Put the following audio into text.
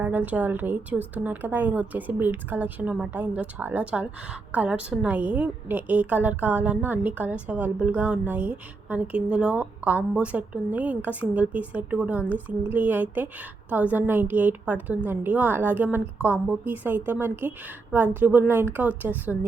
Bridal jewellery చూస్తున్నారు కదా, ఇది వచ్చేసి బీడ్స్ కలెక్షన్ అన్నమాట. ఇందులో చాలా చాలా కలర్స్ ఉన్నాయి. ఏ కలర్ కావాలన్నా అన్ని కలర్స్ అవైలబుల్గా ఉన్నాయి. మనకి ఇందులో కాంబో సెట్ ఉంది, ఇంకా single piece set కూడా ఉంది. సింగిల్ అయితే 1098 పడుతుందండి. అలాగే మనకి కాంబో పీస్ అయితే మనకి 1999కే వచ్చేస్తుంది.